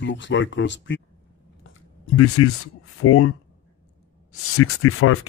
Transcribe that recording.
Looks like a speed. This is 465.